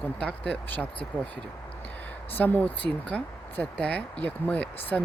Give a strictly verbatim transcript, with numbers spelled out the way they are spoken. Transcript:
Контакти в шапці профілю. Самооцінка – це те, як ми самі.